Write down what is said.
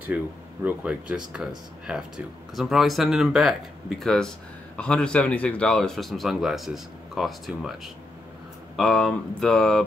Two, real quick, just cause have to. Cause I'm probably sending them back because $176 for some sunglasses costs too much. The